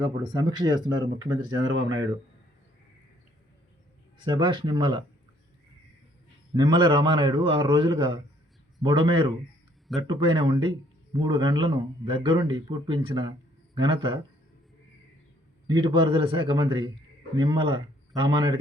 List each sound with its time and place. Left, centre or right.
0.0 s speech: centre
0.9 s speech: right
4.2 s speech: centre
6.6 s speech: right
15.6 s speech: right